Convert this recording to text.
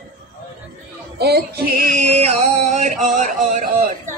Okay, और।